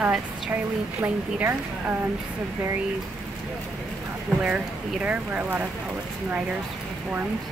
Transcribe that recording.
It's Cherry Lane Theater. It's a very popular theater where a lot of poets and writers performed.